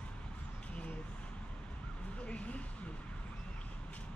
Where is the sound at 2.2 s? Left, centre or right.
Left.